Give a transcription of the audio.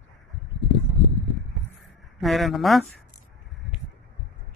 Miren nomás.